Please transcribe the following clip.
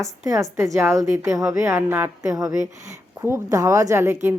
আস্তে আস্তে জাল দিতে হবে আর নাড়তে হবে। খুব ধাওয়া জালে কিন্তু।